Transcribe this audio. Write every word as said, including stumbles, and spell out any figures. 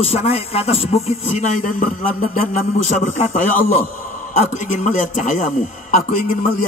Musa naik ke atas bukit Sinai dan dan Nabi Musa berkata, ya Allah, aku ingin melihat cahayamu, aku ingin melihat.